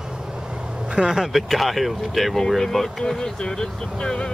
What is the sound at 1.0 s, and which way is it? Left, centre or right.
Speech, centre.